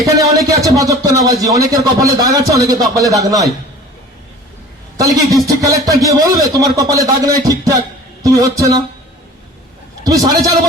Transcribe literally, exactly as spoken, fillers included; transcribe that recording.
এখানে অনেকে আছে পাঁচ ওয়াক্ত নামাজি, অনেকের কপালে দাগ আছে, অনেকের কপালে দাগ নাই। তাহলে কি ডিস্ট্রিক্ট কালেক্টর গিয়ে বলবে তোমার কপালে দাগ নাই, ঠিকঠাক তুমি হচ্ছে না? তুমি সাড়ে চার।